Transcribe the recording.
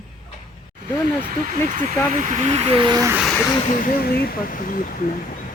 До наступних цікавих відео. Друзі, вже липа квітне.